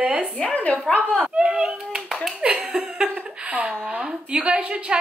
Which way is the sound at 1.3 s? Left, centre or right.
Centre.